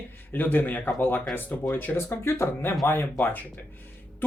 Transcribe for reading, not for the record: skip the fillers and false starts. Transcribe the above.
людина, яка балакає з тобою через комп'ютер, не має бачити.